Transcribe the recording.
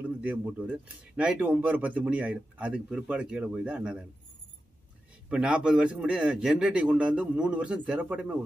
இருந்து தீபம் போட்டு வரும். நைட்டு 9:30 10 மணி ஆயிடும். அதுக்கு பிற்பாடு கீழே போய் தான் அன்னதானம். இப்போ 40 வருஷத்துக்கு முன்னாடி ஜென்ரேட்டை கொண்டாந்து 3 வருஷம் திரைப்படமே.